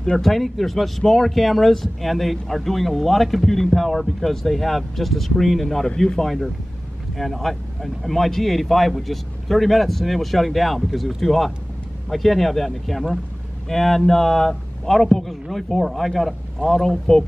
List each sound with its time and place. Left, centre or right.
0.0 s speech: centre
5.9 s speech: centre
6.2 s speech: centre